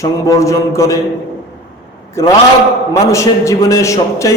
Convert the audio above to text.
সংবর্জন করে। রাগ মানুষের জীবনে সবচাইতে।